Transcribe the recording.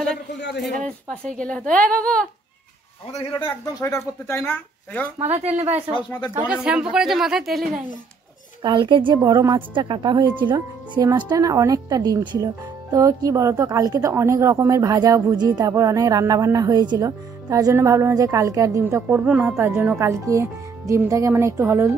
এখানে পাশে গেলে হতো। এই বাবু, আমাদের হিরোটা একদম সোয়েটার পরতে চায় না, মাথায় তেল নেবে এসো। কালকে শ্যাম্পু করেছে, মাথায় তেলই দেয়নি। কালকে যে বড় মাছটা কাটা হয়েছিল সে মাছটা না অনেকটা ডিম ছিল। তো কি বলতো, কালকে তো অনেক রকমের ভাজা ভুজি, তারপর অনেক রান্না বান্না হয়েছিল, তার জন্য ভাবলাম যে কালকে আর ডিমটা করবো না। তার জন্য কালকে ডিমটাকে মানে একটু হলুদ।